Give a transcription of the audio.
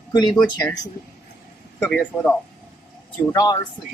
哥林多前书特别说到9章24节。